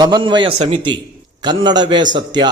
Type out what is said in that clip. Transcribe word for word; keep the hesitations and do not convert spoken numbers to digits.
ಸಮನ್ವಯ ಸಮಿತಿ, ಕನ್ನಡವೇ ಸತ್ಯ.